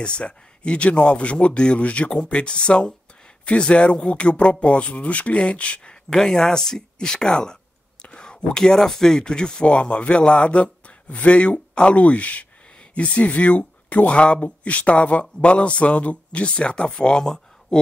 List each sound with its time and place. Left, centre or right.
0.0 s speech: left
6.1 s speech: centre
17.2 s a sound: centre